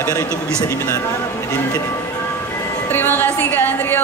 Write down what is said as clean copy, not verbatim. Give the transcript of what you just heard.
Agar itu bisa diminati. Jadi mungkin itu. Terima kasih Kak Andrio.